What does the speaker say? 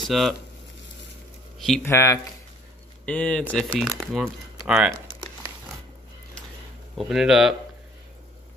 Up. Heat pack. It's iffy. Warmth. All right. Open it up.